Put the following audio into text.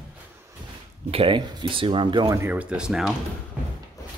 Okay, if you see where I'm going here with this now.